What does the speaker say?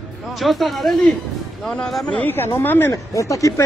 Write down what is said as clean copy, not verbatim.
No. Chota, Nareli. No, no, dámelo. Mi hija, no mamen, está aquí.